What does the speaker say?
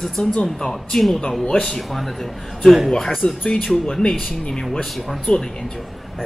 是真正到进入到我喜欢的这种，就我还是追求我内心里面我喜欢做的研究来。